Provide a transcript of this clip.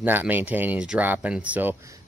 Not maintaining, he's dropping. So